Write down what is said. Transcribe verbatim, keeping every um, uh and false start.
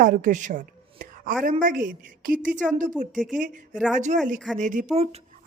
তারকেশ্বর। আরামবাগের কীর্তিচন্দ্রপুর থেকে রাজু আলী খানের রিপোর্ট।